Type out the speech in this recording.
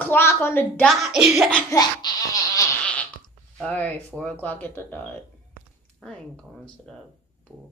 Clock on the dot. Alright, 4 o'clock at the dot. I ain't going to that bull.